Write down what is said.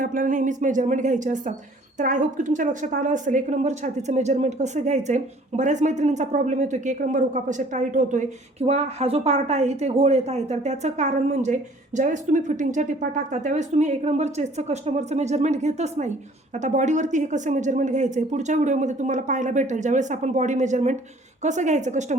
आपल्याला नेहमीच मेजरमेंट घ्यायचे असतात. तर I hope की तुमच्या लक्षात आलं असेल एक नंबर छातीचं मेजरमेंट कसं घ्यायचं आहे. बऱ्याच मैत्रिणींचा प्रॉब्लेम येतो की एक नंबर हुकापाशी टाईट होतोय किंवा हा जो पार्ट आहे इथे घोळ येत आहे. तर त्याचं कारण म्हणजे ज्यावेळेस तुम्ही फिटिंगच्या टिपा टाकता त्यावेळेस तुम्ही एक नंबर चेस्टचं कस्टमरचं मेजरमेंट घेतच नाही. आता बॉडीवरती हे कसं मेजरमेंट घ्यायचं आहे पुढच्या व्हिडिओमध्ये तुम्हाला पाहायला भेटेल, ज्यावेळेस आपण बॉडी मेजरमेंट कसं घ्यायचं कस्टमर.